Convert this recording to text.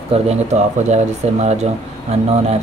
कर देंगे तो ऑफ हो जाएगा, जिससे हमारा जो अननोन ऐप।